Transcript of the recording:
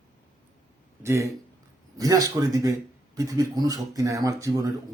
যে বিনাশ করে দিবে পৃথিবীর কোনো শক্তি নাই। আমার জীবনের।